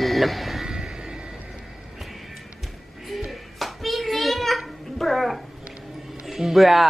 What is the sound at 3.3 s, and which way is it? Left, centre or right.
Hands, centre.